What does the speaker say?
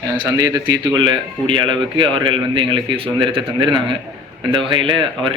சந்தேகத்தை தீர்த்து கொள்ளக்கூடிய அளவுக்கு அவர்கள் வந்து எங்களுக்கு சுதந்திரத்தை தந்திருந்தாங்க. அந்த வகையில் அவர்கள்.